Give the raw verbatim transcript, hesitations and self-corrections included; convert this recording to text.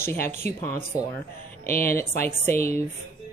Have coupons for, and it's like save.